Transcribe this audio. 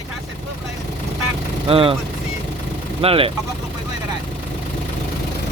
ชาร์จเสร็จปุ๊บเลยตั้ง เออ เปิดซี นั่นแหละ เอาบล็อกลงไปด้วยก็ได้